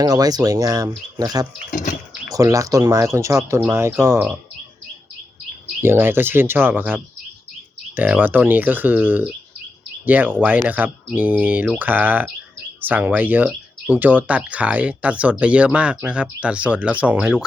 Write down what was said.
เอาไว้สวยงามนะครับ คนรักต้นไม้คนชอบต้นไม้ก็ ยังไงก็ชื่นชอบอะครับ แต่ว่าต้นนี้ก็คือ แยกออกไว้นะครับ มีลูกค้า สั่งไว้เยอะลุงโจตัดขายตัดสดไปเยอะมากนะครับ ตัดสดแล้วส่งให้ลูก